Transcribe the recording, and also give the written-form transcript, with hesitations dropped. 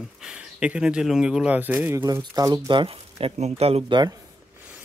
এখানে যে লুঙ্গিগুলো আছে এগুলো হচ্ছে তালুকদার, ১ নং তালুকদার।